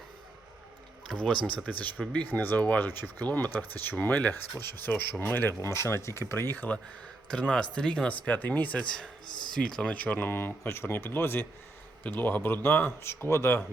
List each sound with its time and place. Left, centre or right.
1.2 s speech: centre
5.5 s speech: left
7.5 s speech: centre; by 13.6 s left